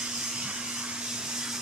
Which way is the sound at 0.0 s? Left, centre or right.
Centre.